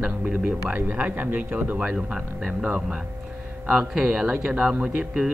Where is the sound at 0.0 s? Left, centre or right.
Right.